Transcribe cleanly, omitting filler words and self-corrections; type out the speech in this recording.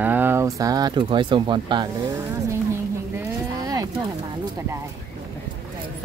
เอาสาธุขอให้สมพรปากเด้อ เฮงๆเด้อให้โชคให้มาลูกก็ได้